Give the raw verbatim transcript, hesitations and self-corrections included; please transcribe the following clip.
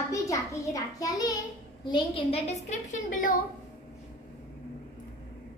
आप भी जाके ये राखियाँ ले। Link in the description below.